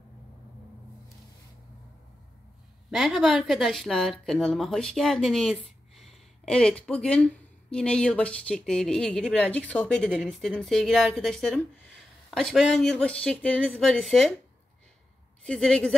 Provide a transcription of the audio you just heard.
Merhaba arkadaşlar, kanalıma hoş geldiniz. Evet, bugün yine yılbaşı çiçekleriyle ilgili birazcık sohbet edelim istedim sevgili arkadaşlarım. Açmayan yılbaşı çiçekleriniz var ise sizlere güzel